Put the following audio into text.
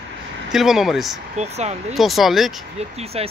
Telefon nomeringiz? 90lik 90lik. 780.